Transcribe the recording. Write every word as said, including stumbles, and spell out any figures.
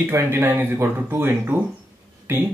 Twenty nine is equal to two into T.